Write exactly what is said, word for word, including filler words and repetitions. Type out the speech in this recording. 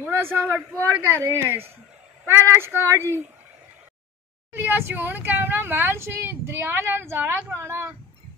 हून असां फिर पोर कर रहे हैं पहला शिकार जी। असी हून कैमरा मैन सी दरिया दा नज़ारा कराना।